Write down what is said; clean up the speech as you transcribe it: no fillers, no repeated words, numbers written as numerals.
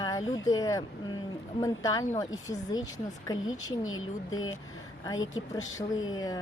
Люди ментально і фізично скалічені, люди, які пройшли.